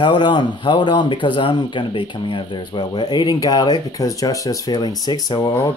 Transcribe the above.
Hold on, hold on, because I'm going to be coming over there as well. We're eating garlic because Josh is feeling sick, so we're all